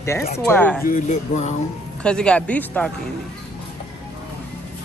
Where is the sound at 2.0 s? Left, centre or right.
Centre.